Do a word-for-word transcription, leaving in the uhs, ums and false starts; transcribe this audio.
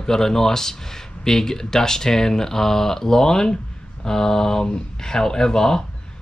Got a nice big dash ten uh, line. Um, however,